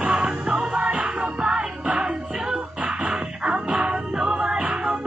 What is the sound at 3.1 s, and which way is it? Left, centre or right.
Music, right.